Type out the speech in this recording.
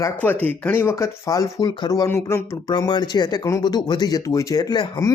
રાખવાથી ઘણી વખત ફાલ ફૂલ ખરવાનું પણ પ્રમાણ છે તે ઘણું બધું વધી જતું હોય છે. એટલે.